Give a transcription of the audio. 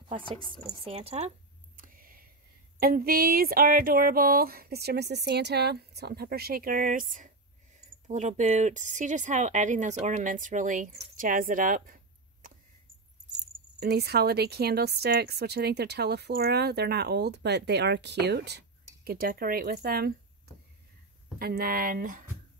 Plastic Santa. And these are adorable. Mr. and Mrs. Santa, salt and pepper shakers, the little boots. See just how adding those ornaments really jazz it up. And these holiday candlesticks, which I think they're Teleflora. They're not old, but they are cute. You could decorate with them. And then